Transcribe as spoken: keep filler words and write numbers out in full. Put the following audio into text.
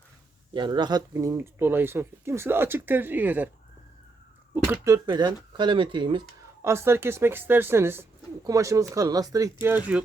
Yani rahat bineyim dolayısıyla. Kimisi de açık tercih eder. Bu kırk dört beden kalem eteğimiz. Astar kesmek isterseniz kumaşımız kalın. Astar ihtiyacı yok.